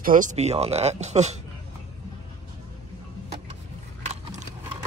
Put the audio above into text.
Supposed to be on that.